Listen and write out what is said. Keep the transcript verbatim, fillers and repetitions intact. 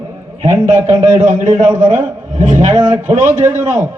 ಹೆಂಡ ಕಂಡ ಇಡು ಅಂಗಡಿ ಇಡೋರ್ದಾರ, ನಿಮ್ಗೆ ಹೇಗ ನನಗೆ ಕೊಡು ಅಂತ ಹೇಳಿದ್ವಿ ನಾವು.